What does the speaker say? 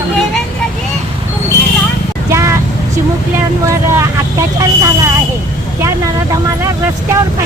देवेंद्रजी, तुमचे ज्या चिमुकल्यांवर अत्याचार झाला आहे त्या नराधमाला रस्त्यावर.